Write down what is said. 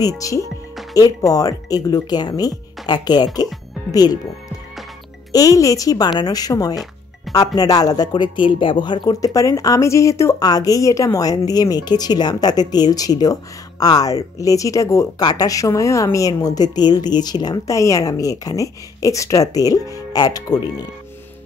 দিচ্ছি। এরপর এগুলোকে আমি একে একে বেলবো। এই লেচি বানানোর সময় আপনারা আলাদা করে তেল ব্যবহার করতে পারেন। আমি যেহেতু আগেই এটা ময়ান দিয়ে মেখেছিলাম, তাতে তেল ছিল, আর লেচিটা কাটার সময়ও আমি এর মধ্যে তেল দিয়েছিলাম, তাই আর আমি এখানে এক্সট্রা তেল অ্যাড করিনি।